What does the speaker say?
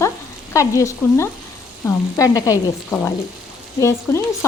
Cut చేసుకున్న బెండకాయ వేసుకోవాలి. వేసుకుని.